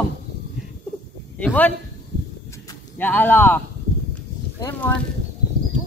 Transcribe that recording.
Imun. Ya Allah. Imun.